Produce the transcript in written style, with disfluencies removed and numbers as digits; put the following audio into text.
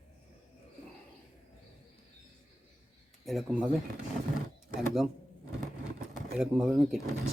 এরকমভাবে, একদম এরকমভাবে আমি কেটে নিচ্ছি।